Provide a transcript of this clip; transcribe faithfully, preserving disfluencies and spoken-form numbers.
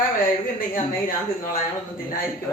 ഉണ്ടെങ്കിൽ അന്നേ ഞാൻ തിന്നോളാം, ഞങ്ങളൊന്നും തിന്നായിരിക്കും.